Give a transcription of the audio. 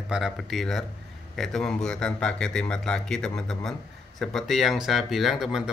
Para bediler, yaitu membuatkan paket hemat lagi teman-teman. Seperti yang saya bilang teman-teman.